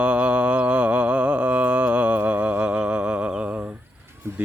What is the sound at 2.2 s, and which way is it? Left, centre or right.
Humming, right.